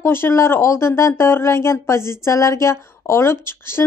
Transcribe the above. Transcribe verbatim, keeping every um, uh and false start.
Qo'shinlari oldindan tayyorlangan pozitsiyalarga olib chiqishini.